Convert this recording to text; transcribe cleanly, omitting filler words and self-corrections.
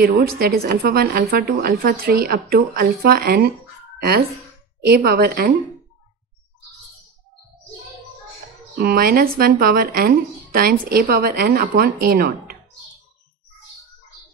Roots, that is alpha 1, alpha 2, alpha 3 up to alpha n as a power n minus 1 power n times a power n upon a naught.